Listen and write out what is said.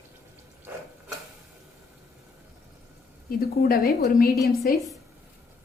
இது கூடவே ஒரு மீடியம் சைஸ்